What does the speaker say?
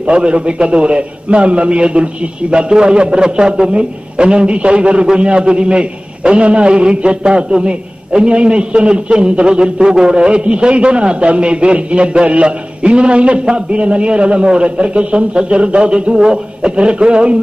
Povero peccatore, mamma mia dolcissima, tu hai abbracciato me e non ti sei vergognato di me e non hai rigettato me e mi hai messo nel centro del tuo cuore e ti sei donata a me, Vergine bella, in una ineffabile maniera d'amore, perché sono sacerdote tuo e perché ho in